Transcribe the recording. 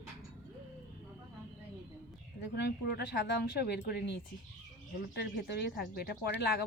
দেখুন আমি পুরোটা সাদা অংশ বের করে নিয়েছি, হলুদটার ভেতরেই থাকবে, এটা পরে লাগাবো।